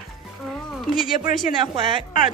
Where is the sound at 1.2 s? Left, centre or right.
Left.